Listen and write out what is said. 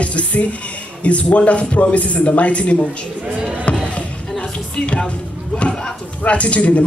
To see His wonderful promises in the mighty name of Jesus. And as we see that, we have an act of gratitude in the